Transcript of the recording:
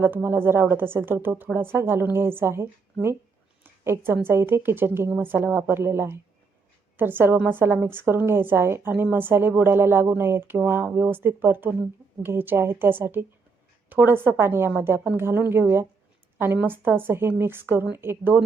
तुम्हाला जर आवडत असेल तर तो थोडासा घालून घ्यायचा आहे. मी एक चमचा इथे किचन किंग मसाला वापरलेला आहे. तर सर्व मसाला मिक्स करून घ्यायचा आहे आणि मसाले बुडाला लागू नयेत किंवा व्यवस्थित परतून घ्यायचे आहेत, त्यासाठी थोडंसं पाणी यामध्ये आपण घालून घेऊया आणि मस्त असं हे मिक्स करून 1-2.